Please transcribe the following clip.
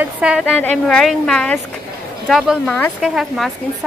Headset and I'm wearing mask, double mask. I have mask inside.